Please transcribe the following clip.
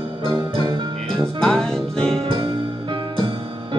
Is my plea.